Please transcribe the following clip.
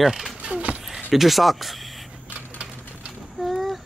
Here. Get your socks.